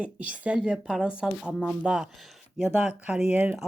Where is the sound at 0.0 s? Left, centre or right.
Right.